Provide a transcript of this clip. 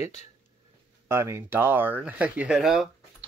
I mean, darn, you know?